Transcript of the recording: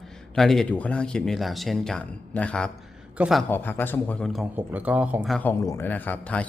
รายละเอียดอยู่ข้างล่างคลิปนี้แล้วเช่นกันนะครับ ก็ฝากหอพักราชมงคลคลอง 6 แล้วก็คลอง 5คลองหลวงด้วยนะครับท้าย